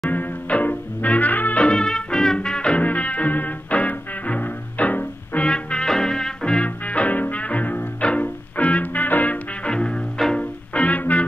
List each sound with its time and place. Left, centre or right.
0.1 s music: left
1.7 s music: centre
2.7 s music: left
6.9 s music: left
9.7 s music: centre
10.4 s music: left